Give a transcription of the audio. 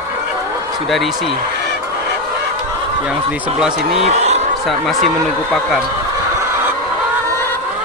Sudah diisi. Yang di sebelah sini masih menunggu pakan.